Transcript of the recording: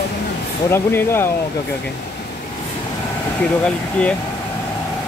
Oh, dalam kuning tu lah. Oh, okey. Cuci dua kali cuci eh.